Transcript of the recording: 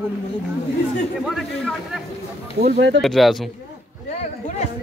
गरिरहेको छौँ।